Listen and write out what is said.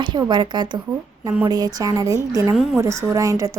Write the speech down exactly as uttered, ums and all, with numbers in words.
வபரகாத்துஹு. நம்முடைய சேனலில் தினமும் ஒரு சூரா என்ற.